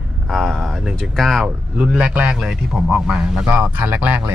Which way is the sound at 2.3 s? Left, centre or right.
Centre.